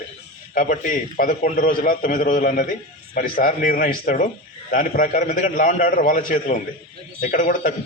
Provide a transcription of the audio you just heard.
కాబట్టి 11 రోజుల 9 రోజులు అన్నది మరి సార్ నిర్ణయిస్తాడు. దాని ప్రకారం, ఎందుకంటే law and order వాళ్ళ చేతిలో ఉంది, ఎక్కడ కూడా తప్పి.